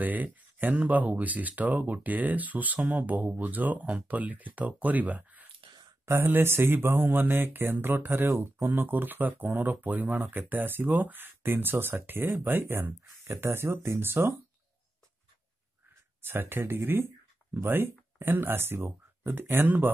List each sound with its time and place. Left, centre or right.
0.0 s a sound: right
0.7 s speech: right
6.0 s speech: right
16.2 s speech: right